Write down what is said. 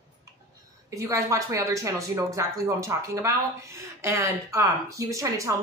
If you guys watch my other channels, you know exactly who I'm talking about. And he was trying to tell